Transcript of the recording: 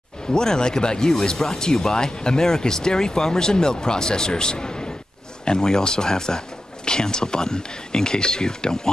What I Like About You is brought to you by America's Dairy Farmers and Milk Processors. And we also have the cancel button in case you don't want.